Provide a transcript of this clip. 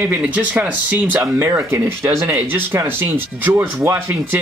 It just kind of seems Americanish, doesn't it? It just kind of seems George Washington.